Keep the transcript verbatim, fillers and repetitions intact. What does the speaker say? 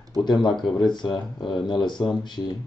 Putem, dacă vreți, să ne lăsăm și.